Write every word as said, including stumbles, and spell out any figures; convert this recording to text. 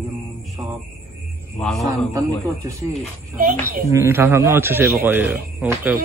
Sop. Santen itu aja sih. Santen aja. Hmm, santen aja sih pokoknya. Oke.